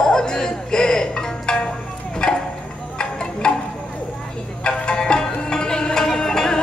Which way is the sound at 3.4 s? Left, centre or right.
Left.